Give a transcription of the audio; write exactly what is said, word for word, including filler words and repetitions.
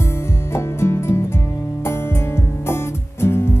(no speech)